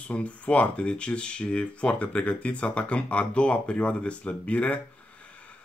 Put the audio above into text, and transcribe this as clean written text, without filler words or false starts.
Sunt foarte decis și foarte pregătit să atacăm a doua perioadă de slăbire.